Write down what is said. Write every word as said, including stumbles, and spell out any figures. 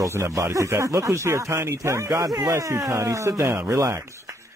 Girls in that body like that. Look who's here, Tiny Tim. God bless you, Tiny. Sit down. Relax.